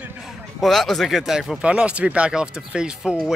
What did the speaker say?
Well, that was a good day for Nice to be back after these 4 weeks.